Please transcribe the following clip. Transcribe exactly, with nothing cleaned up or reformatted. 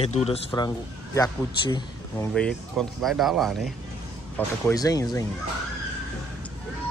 Verduras, frango, Yakult. Vamos ver quanto que vai dar lá, né? Falta coisinhas ainda.